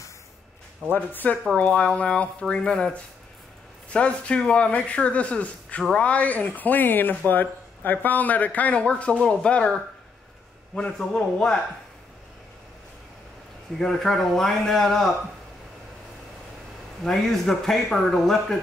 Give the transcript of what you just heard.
I let it sit for a while now, 3 minutes. It says to make sure this is dry and clean, but I found that it kind of works a little better when it's a little wet. So you got to try to line that up. And I use the paper to lift it